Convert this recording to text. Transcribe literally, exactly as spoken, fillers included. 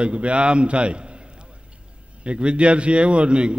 કે ભાઈ આમ થાય. એક વિદ્યાર્થી આવ્યો ને.